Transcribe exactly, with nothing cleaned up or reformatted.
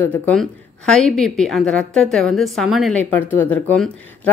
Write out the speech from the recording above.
High BP அந்த ரத்தத்தை வந்து சமநிலைப்படுத்துவதற்கும்.